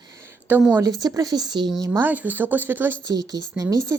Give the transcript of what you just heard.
Тому олівці професійні, мають високу світлостійкість, не містять.